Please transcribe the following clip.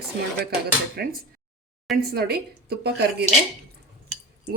Mix ಮಾಡಬೇಕಾಗುತ್ತೆ friends. Friends ನೋಡಿ, ತುಪ್ಪ ಕರಗಿದೆ.